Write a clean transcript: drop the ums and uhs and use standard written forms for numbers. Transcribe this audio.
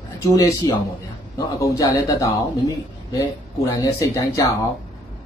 အကျိုးလည်းရှိအောင်ပေါ့ဗျာနော်။အကုန်ကြလည်းတက်တာအောင်မိမိလည်းကိုယ်တိုင်လည်းစိတ်တိုင်းကြအောင်။